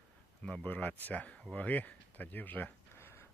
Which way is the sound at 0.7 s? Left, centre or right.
Left.